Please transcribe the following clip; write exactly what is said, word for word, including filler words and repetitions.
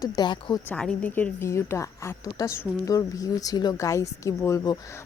তো দেখো চারিদিকের ভিউটা, এতটা সুন্দর ভিউ ছিল গাইস, কি বলবো।